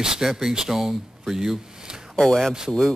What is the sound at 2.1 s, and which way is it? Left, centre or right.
Speech, centre.